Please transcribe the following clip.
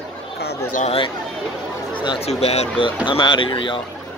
Carnival's all right. It's not too bad, but I'm out of here, y'all.